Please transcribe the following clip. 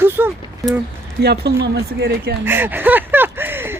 Kuzum. Yapılmaması gerekenler.